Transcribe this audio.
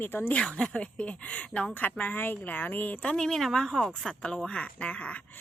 มีต้นเดียวนะพี่น้องคัดมาให้อีกแล้วนี่ต้นนี้มีนามว่าหอกสัตโลหะนะคะ